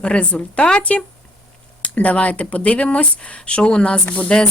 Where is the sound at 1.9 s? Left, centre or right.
Left.